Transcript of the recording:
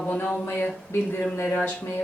Abone olmayı, bildirimleri açmayı.